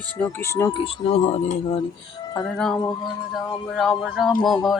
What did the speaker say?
Krishna Krishna Krishna Hare Hare, Hare Ram Hare Ram Ram Ram Hare.